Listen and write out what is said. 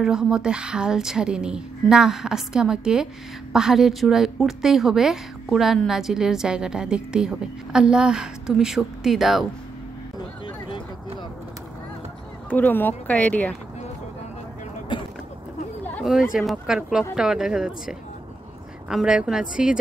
রহমতে হাল ছাড়িনি। না, আজকে আমাকে পাহাড়ের চূড়ায় উঠতেই হবে, কোরআন নাজিলের জায়গাটা দেখতেই হবে। আল্লাহ তুমি শক্তি দাও। পুরো মক্কা এরিয়া, ওই যে মক্কার ক্লক টাওয়ার দেখা যাচ্ছে। আমরা এখন আছি।